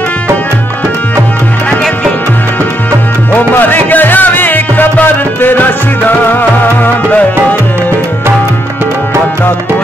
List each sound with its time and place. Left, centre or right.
3.5 s music: left